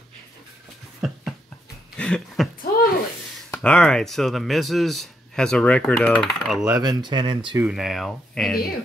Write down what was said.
Totally. All right, so the missus has a record of 11, 10, and 2 now. And I do.